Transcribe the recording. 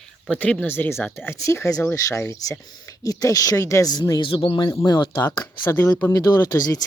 Потрібно зрізати, а ці хай залишаються. І те, що йде знизу, бо ми отак садили помідори, то звідси.